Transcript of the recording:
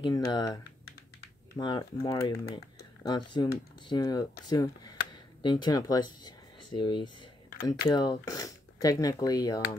The Mario Man, soon, the Nintendo Plus series until technically.